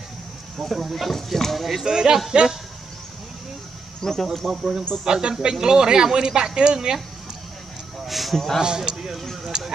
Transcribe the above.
បងប្រុសខ្ញុំទុកជា យ៉ាយ៉ា មិនចុះ បងប្រុសខ្ញុំទុក អត់ចិនពេញគីឡូរះមួយនេះបាក់ជើងវា។